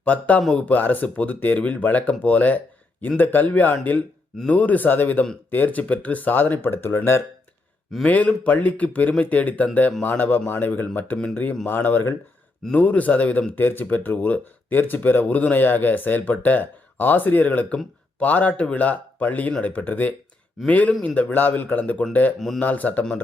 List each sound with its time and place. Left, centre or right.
0.0 s speech: left
8.0 s speech: left
12.7 s speech: left